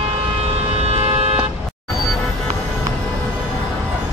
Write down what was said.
(no speech)